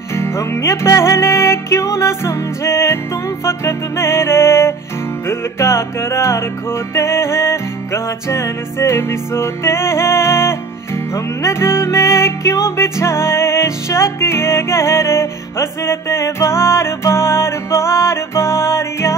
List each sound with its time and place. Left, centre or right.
0.1 s music: left